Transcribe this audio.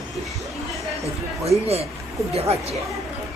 হরিণে খুব দেখাচ্ছে।